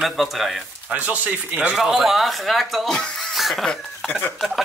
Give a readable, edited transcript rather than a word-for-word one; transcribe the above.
Met batterijen. Hij is wel 7 inch. We hebben we allemaal aangeraakt al.